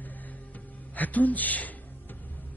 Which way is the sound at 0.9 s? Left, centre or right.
Left.